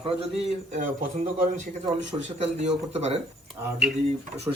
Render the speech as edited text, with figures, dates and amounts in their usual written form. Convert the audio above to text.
আপনারা যদি পছন্দ করেন সেক্ষেত্রে অনলি সরিষার তেল দিয়েও করতে পারেন, আর যদি সরিষা